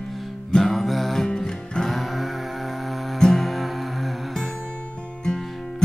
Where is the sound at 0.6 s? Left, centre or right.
Centre.